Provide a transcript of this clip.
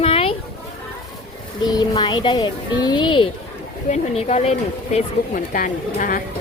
ไหม ดีไหมได้ดี เพื่อนคนนี้ก็เล่น Facebook เหมือนกันนะคะ